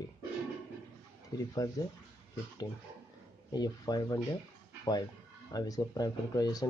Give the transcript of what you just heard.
3 5 जा 15, ये 5 1 जा 5। अब इसका प्राइम फैक्टराइजेशन।